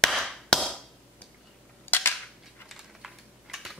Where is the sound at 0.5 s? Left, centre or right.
Centre.